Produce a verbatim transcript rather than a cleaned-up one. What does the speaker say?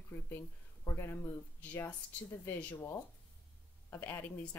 Grouping, we're going to move just to the visual of adding these.